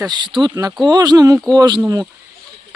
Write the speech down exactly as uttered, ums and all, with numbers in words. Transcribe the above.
Що тут на кожному кожному.